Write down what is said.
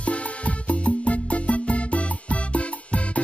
(no speech)